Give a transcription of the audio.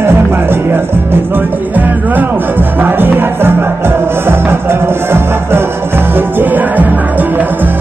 É Maria, de noite é João. Maria Sapatão, sapatão, sapatão. De dia é Maria.